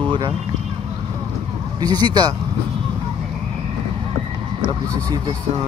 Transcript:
Princesita. La princesita está.